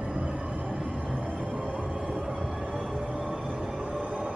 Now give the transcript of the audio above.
(no speech)